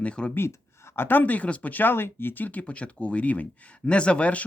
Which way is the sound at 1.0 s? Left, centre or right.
Left.